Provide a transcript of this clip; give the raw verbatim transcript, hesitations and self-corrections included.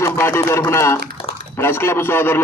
Party తరఫున press club సోదరులు.